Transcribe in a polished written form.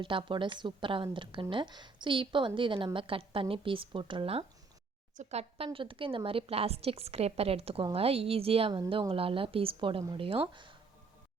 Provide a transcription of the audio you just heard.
டாப்போட சூப்பராக வந்திருக்குன்னு. ஸோ இப்போ வந்து இதை நம்ம கட் பண்ணி பீஸ் போட்டுடலாம். ஸோ கட் பண்ணுறதுக்கு இந்த மாதிரி பிளாஸ்டிக் ஸ்க்ரேப்பர் எடுத்துக்கோங்க. ஈஸியாக வந்து உங்களால் பீஸ் போட முடியும்.